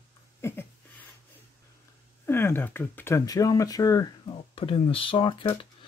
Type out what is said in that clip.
And after the potentiometer, I'll put in the socket.